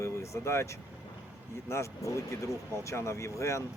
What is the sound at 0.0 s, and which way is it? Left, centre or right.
Vehicle, left.